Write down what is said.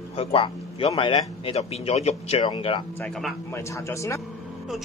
去刮，如果唔係呢，你就變咗肉醬噶啦，就係咁啦。咁我哋拆咗先啦。到。